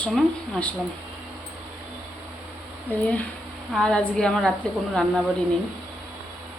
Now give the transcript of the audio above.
সময় আসলাম। এই আর আজকে আমার রাত্রে কোনো রান্নাবাড়ি নেই।